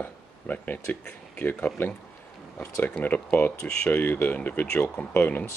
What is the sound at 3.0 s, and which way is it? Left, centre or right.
Speech, left.